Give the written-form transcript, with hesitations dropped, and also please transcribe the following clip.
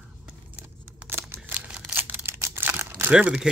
Whatever the case.